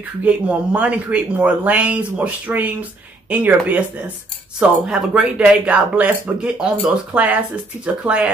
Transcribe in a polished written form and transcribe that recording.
Create more money, create more lanes, more streams in your business. So have a great day. God bless. But get on those classes, teach a class.